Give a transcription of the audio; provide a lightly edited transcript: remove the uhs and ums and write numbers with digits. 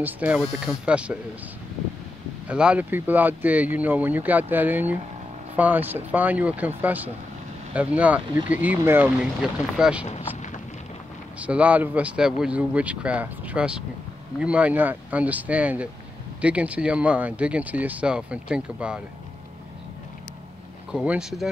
Understand what the confessor is. A lot of people out there, you know, when you got that in you, find you a confessor. If not, you can email me your confessions. It's a lot of us that would do witchcraft. Trust me. You might not understand it. Dig into your mind, dig into yourself, and think about it. Coincidence?